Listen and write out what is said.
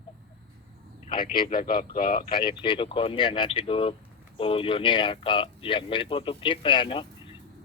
ถ่ายคลิปแล้วก็กับ FC ทุกคนเนี่ยนะที่ดูปู่อยู่เนี่ยก็ยังไม่พูดทุกคลิปเลยเนาะ